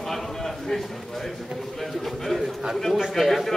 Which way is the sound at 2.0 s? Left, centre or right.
Centre.